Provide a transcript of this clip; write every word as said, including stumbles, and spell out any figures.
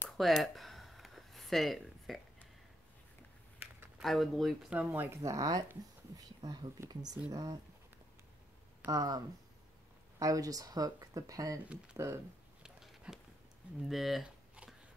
Clip fit. I would loop them like that. If you, I hope you can see that. Um, I would just hook the pen, the, the.